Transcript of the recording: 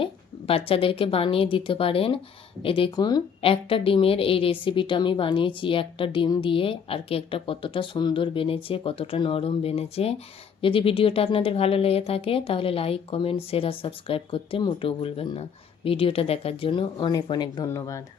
বাচ্চাদেরকে বানিয়ে দিতে পারেন। এ দেখুন, একটা ডিমের এই রেসিপিটা আমি বানিয়েছি একটা ডিম দিয়ে, আর কেকটা কতটা সুন্দর বেনেছে, কতটা নরম বেনেছে। যদি ভিডিওটা আপনাদের ভালো লেগে থাকে তাহলে like, comment, share আর সাবস্ক্রাইব করতে মোটেও ভুলবেন না। ভিডিওটা দেখার জন্য অনেক অনেক ধন্যবাদ।